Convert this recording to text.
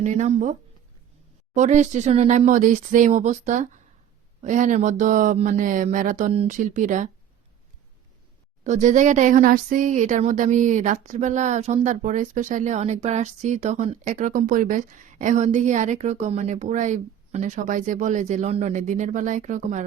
নামবো। পরের স্টেশনে নামবো, সেম অবস্থা। এখানের মধ্যে মানে ম্যারাথন শিল্পীরা। তো যে জায়গাটা এখন আসছি এটার মধ্যে আমি রাত্রিবেলা সন্ধ্যার পরে স্পেশালি অনেকবার আসছি, তখন একরকম পরিবেশ, এখন দেখি আরেক রকম, মানে পুরাই মানে সবাই যে বলে যে লন্ডনে দিনের বেলা একরকম আর।